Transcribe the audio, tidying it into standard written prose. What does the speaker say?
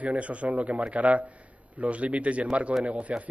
Esos son lo que marcará los límites y el marco de negociación.